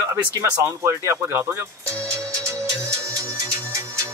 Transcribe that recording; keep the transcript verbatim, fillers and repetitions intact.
अब इसकी मैं साउंड क्वालिटी आपको दिखाता हूँ। जब।